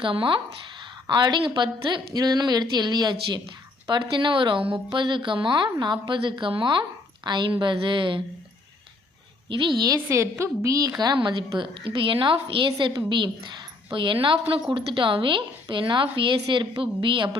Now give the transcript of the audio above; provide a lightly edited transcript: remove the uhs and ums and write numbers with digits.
Comma already இங்கே 10, 20 நம்ம எடுத்து எழுதியாச்சு. படுத்து என்ன வரும்? 30 கமா 40 கமா 50. இது ஏ சேர்ப்பு பிக்கான மதிப்பு. இப்போ என் ஆஃப் ஏ சேர்ப்பு பி, இப்போ என் ஆஃப்னு கொடுத்துட்டாவே, இப்போ என் ஆஃப் ஏ சேர்ப்பு பி. அப்படி.